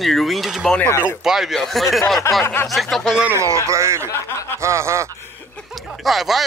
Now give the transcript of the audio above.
O índio de Balneário. Meu pai, viado. Sai fora, pai. Você que tá falando não pra ele. Aham. Ah, vai.